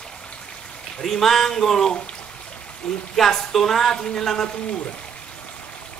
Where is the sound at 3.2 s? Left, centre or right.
Centre.